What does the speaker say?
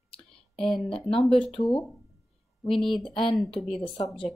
In number 2, we need N to be the subject.